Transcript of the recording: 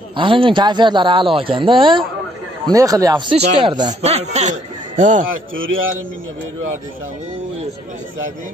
Ana shuning uchun kayfiyatlari a'lo ekanda. Ne qilyapsiz ichkarida? Ha. 4,5 mingga berib yubor desam, u eslading.